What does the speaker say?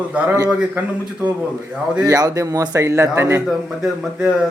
ಧಾರಾಳವಾಗಿ ಕಣ್ಣು ಮುಚ್ಚಿ ತಗೋಬಹುದು. ಯಾವುದೇ ಯಾವುದೇ ಮೋಸ ಇಲ್ಲ ತಾನೆ? ಮಧ್ಯ ಮಧ್ಯ.